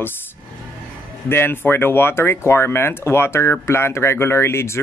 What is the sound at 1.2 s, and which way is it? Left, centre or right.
Speech, left.